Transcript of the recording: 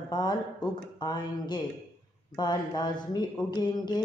बाल उग आएंगे, बाल लाजमी उगेंगे।